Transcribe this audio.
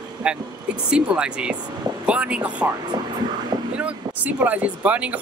And it symbolizes burning heart. You know, symbolizes burning.